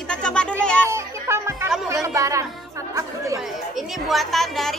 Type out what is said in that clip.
Kita coba dulu ya. Kita makan Kamu kue lebaran. Aku dulu ya. Ini buatan dari